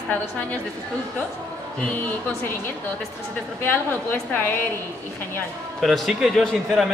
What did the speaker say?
Hasta 2 años de estos productos y con seguimiento. Si te estropea algo lo puedes traer y genial. Pero sí que yo sinceramente